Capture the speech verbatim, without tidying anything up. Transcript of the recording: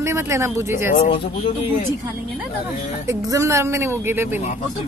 भी मत लेना बूजी जैसे। और उनसे पूछो कि ये खा लेंगे ना। एकदम नरम भी नहीं, वो गीले भी नहीं।